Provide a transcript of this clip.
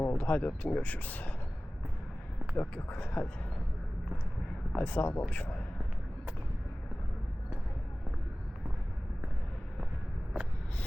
Oldu. Hadi öptüm, görüşürüz. Yok yok, hadi. Hadi sağ ol babacığım.